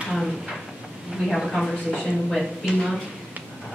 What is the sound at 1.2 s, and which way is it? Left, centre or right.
Speech, centre.